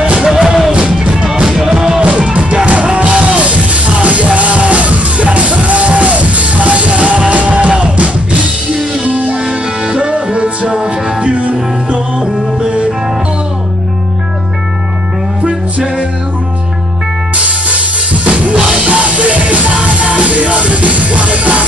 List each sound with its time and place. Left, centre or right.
0.2 s music: centre
0.7 s music: right
1.2 s music: right
2.0 s music: right
3.3 s music: right
15.4 s music: right
18.2 s drum kit: right
18.9 s music: right